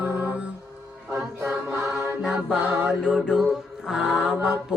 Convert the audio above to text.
అత్తమాన బాలుడు ఆవ.